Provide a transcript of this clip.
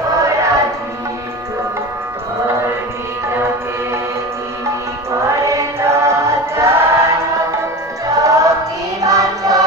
পরাজিত, গর্বিতকে তিনি করেন লজ্জানত, শক্তিমান।